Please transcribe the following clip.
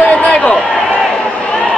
1.